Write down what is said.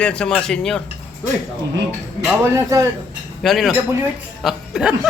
Yan sa mga senior. Uy, bawal na sa Ganino. DWH.